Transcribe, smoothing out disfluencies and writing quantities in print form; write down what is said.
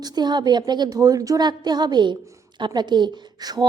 বুঝতে হবে, আপনাকে ধৈর্য রাখতে হবে, আপনাকে।